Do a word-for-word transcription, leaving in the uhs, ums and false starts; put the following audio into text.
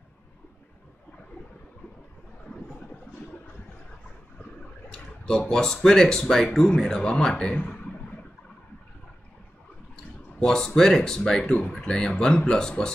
તો cos square x by two મેળવવા માટે cos square x by two એટલે અહીંયા one plus cos.